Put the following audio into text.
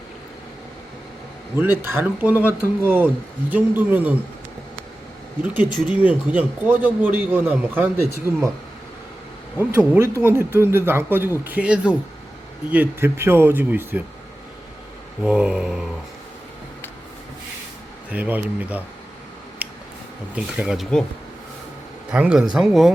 원래 다른 버너 같은 거 이 정도면은 이렇게 줄이면 그냥 꺼져 버리거나 막 하는데 지금 막 엄청 오랫동안 냅뒀는데도 안 꺼지고 계속 이게 데펴지고 있어요. 와, 대박입니다. 아무튼 그래가지고 당근 성공.